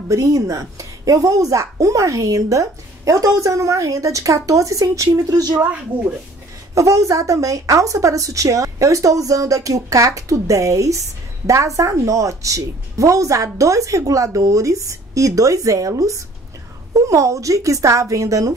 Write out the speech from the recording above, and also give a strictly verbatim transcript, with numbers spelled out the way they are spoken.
Brina. Eu vou usar uma renda. Eu tô usando uma renda de quatorze centímetros de largura. Eu vou usar também alça para sutiã. Eu estou usando aqui o Cacto dez da Zanotti. Vou usar dois reguladores e dois elos. O molde que está à venda no